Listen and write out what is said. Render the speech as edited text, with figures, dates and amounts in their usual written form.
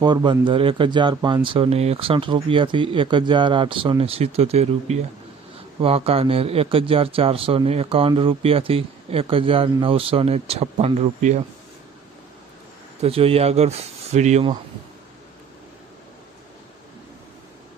પોરબંદર 1561 રૂપિયાથી 1877 રૂપિયા. વાંકાનેર 1451 રૂપિયાથી 1956 રૂપિયા. તો જોઈએ આગળ વિડીયોમાં.